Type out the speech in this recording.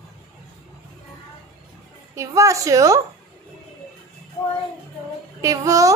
ఇవ్వాషు ఇవ్వు.